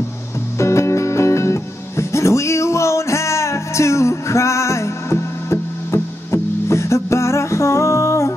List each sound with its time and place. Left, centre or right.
0.6 s music: left